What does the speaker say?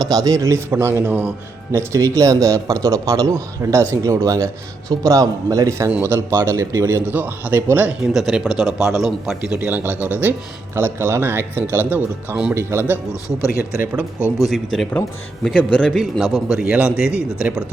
அதையும் ரிலீஸ் பண்ணுவாங்க. இன்னும் நெக்ஸ்ட் வீக்கில் அந்த படத்தோட பாடலும் ரெண்டாவது சிங்கிளும் விடுவாங்க. சூப்பராக மெலடி சாங் முதல் பாடல் எப்படி வெளிவந்ததோ அதே போல் இந்த திரைப்படத்தோட பாடலும் பட்டி தொட்டியெல்லாம் கலக்க வருது. கலக்கலான ஆக்ஷன் கலந்த ஒரு காமெடி கலந்த ஒரு சூப்பர் ஹிட் திரைப்படம் கொம்பு சீவி திரைப்படம். மிக விரைவில் நவம்பர் 7ஆம் தேதி இந்த திரைப்படத்தை.